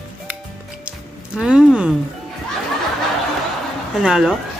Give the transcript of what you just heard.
Panalo.